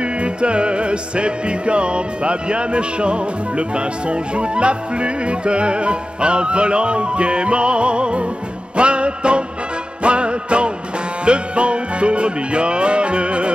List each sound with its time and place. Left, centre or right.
0.0 s music: right